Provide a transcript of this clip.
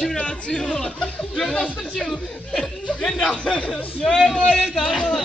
Čuráci, vole. Kdo to strčil? Jenda. Jo, je tam, vole.